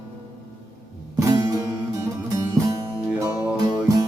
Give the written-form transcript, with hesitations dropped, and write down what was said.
Dünyayı.